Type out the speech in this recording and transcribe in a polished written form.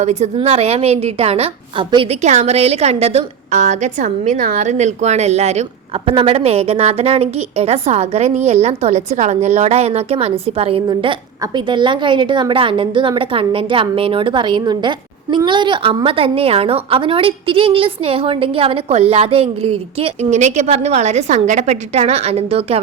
സംഭവിച്ചതെന്ന് അറിയാൻ വേണ്ടിയിട്ടാണ്. അപ്പൊ ഇത് ക്യാമറയിൽ കണ്ടതും ആകെ ചമ്മി നാറി നിൽക്കുവാണ് എല്ലാരും. അപ്പൊ നമ്മുടെ മേഘനാഥനാണെങ്കിൽ എടാ സാഗറെ നീ എല്ലാം തൊലച്ച് കളഞ്ഞല്ലോടാ എന്നൊക്കെ മനസ്സിൽ പറയുന്നുണ്ട്. അപ്പൊ ഇതെല്ലാം കഴിഞ്ഞിട്ട് നമ്മുടെ അനന്തു നമ്മുടെ കണ്ണന്റെ അമ്മേനോട് പറയുന്നുണ്ട്, നിങ്ങളൊരു അമ്മ തന്നെയാണോ? അവനോട് ഇത്തിരിയെങ്കിലും സ്നേഹം ഉണ്ടെങ്കിൽ അവനെ കൊല്ലാതെ എങ്കിലും ഇരിക്ക്. ഇങ്ങനെയൊക്കെ പറഞ്ഞ് വളരെ സങ്കടപ്പെട്ടിട്ടാണ് അനന്തുവൊക്കെ.